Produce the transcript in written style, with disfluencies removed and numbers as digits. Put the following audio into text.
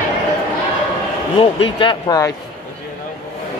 You won't beat that price.